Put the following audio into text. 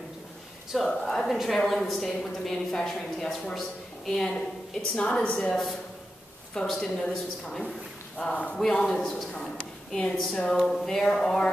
So I've been traveling the state with the Manufacturing Task Force, and it's not as if folks didn't know this was coming. We all knew this was coming. And so there are